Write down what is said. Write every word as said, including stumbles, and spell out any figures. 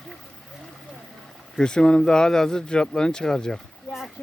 Gülsüm Hanım da hala hazır çoraplarını çıkaracak. Ya.